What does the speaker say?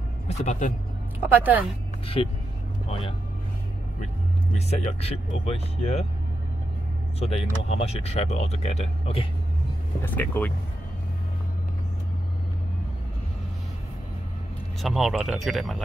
Where's the button? What button? Trip. Oh yeah. Reset your trip over here so that you know how much you travel altogether. Okay, let's get going. Somehow or rather, I feel that my life